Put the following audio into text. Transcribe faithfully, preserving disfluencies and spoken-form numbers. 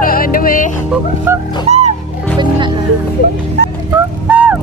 On the way. Penat lah.